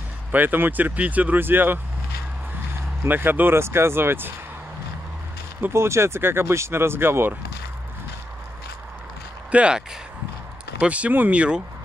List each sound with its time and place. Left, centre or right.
0.3 s speech: right
3.1 s speech: right
5.7 s speech: right
9.5 s speech: centre